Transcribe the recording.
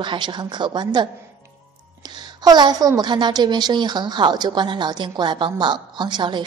还是很可观的。后来父母看到这边生意很好，就关了老店过来帮忙。黄小蕾。